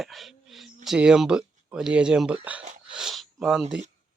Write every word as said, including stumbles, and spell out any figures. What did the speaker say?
ചേമ്പ്, വലിയ ചേമ്പ് മാന്തി.